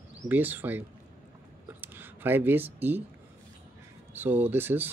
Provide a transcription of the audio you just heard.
Base 5, 5 base E. So this is.